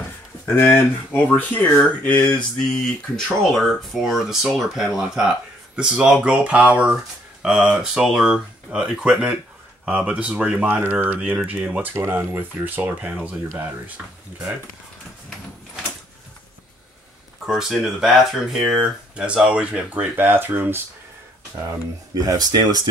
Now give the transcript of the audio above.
And then over here is the controller for the solar panel on top. This is all GoPower solar equipment, but this is where you monitor the energy and what's going on with your solar panels and your batteries. Okay. Of course, into the bathroom here. As always, we have great bathrooms. You have stainless steel.